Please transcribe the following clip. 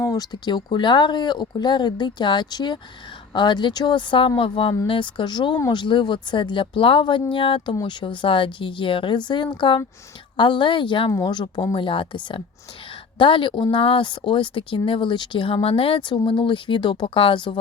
Знову ж таки, окуляри, окуляри дитячі. Для чого саме, вам не скажу, можливо, це для плавання, тому що взаді є резинка, але я можу помилятися. Далі у нас ось такий невеличкий гаманець. У минулих відео показувала.